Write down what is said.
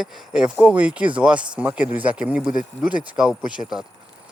В кого які з вас смаки, друзяки, мені буде дуже цікаво почитати.